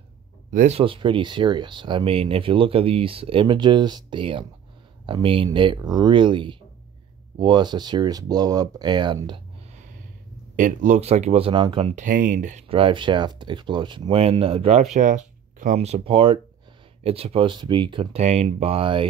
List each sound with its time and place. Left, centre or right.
0.5 s speech: right